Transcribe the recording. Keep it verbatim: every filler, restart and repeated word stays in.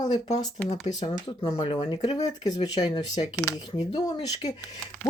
Паста написано, тут намальовані креветки, звичайно, всякі їхні домішки.